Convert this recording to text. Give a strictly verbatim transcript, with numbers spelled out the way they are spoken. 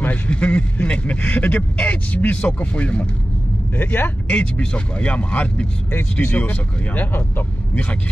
Meisje. Nee, nee. Ik heb H B sokken voor je, man. Ja? H B sokken, ja man. Heartbeat Studio sokken, ja. Ja, oh, top. Die ga ik je